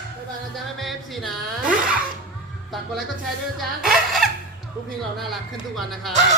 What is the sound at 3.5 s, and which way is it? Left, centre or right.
Music, centre.